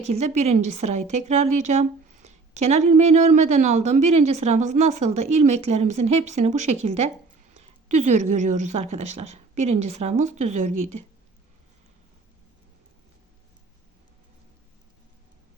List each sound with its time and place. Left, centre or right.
0.1 s a woman's voice: right
7.5 s a sound: right
8.3 s a woman's voice: right
8.9 s speech: right
9.6 s a woman's voice: right